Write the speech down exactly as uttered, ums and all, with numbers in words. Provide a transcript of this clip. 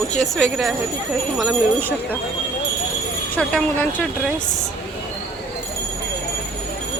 Pouches वगैरे आहेत इथे, तुम्हाला मिळू शकतात. छोट्या मुलांचे ड्रेस.